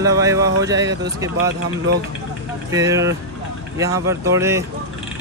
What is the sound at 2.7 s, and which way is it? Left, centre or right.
Speech, centre.